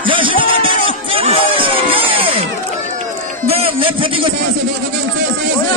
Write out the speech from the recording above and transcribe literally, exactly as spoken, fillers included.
Jersey number বাৰ, গ'ল, net ফাটি গৈছে। আছে, দৰ্শকে উঠাই চাই আছে।